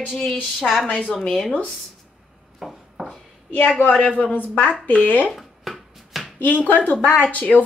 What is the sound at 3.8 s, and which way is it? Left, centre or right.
Speech, left.